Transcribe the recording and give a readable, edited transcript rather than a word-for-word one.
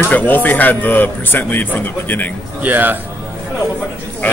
That Wolfey had the percent lead from the beginning. Yeah.